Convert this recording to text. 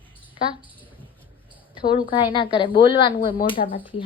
કા થોડું કાંઈ ના કરે, બોલવાનું હોય મોઢામાંથી.